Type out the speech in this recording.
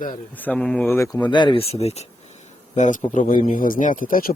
В самому великому дереві сидить. Зараз попробуємо його зняти. Та що.